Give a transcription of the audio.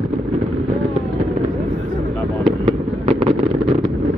That might be.